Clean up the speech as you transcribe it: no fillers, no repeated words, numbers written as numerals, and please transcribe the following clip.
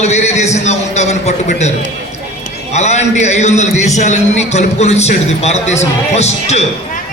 వేరే దేశంగా ఉంటామని పట్టుబడ్డారు. అలాంటి 500 దేశాలన్నీ కలుపుకొని వచ్చాడు భారతదేశంలో ఫస్ట్.